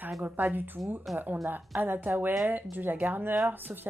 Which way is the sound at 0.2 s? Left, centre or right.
Right.